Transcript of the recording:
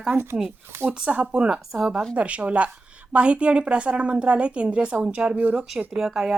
उत्साहपूर्ण सहभाग दर्शवला. माहिती आणि प्रसारण मंत्रालय, केंद्रीय संचार ब्युरो, क्षेत्रीय कार्यालय.